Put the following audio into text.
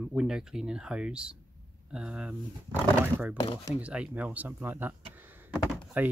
Window cleaning hose, microbore, I think it's 8mm, something like that. I